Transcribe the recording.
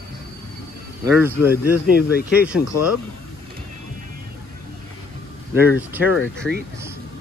There's the Disney Vacation Club. There's Terra Treats.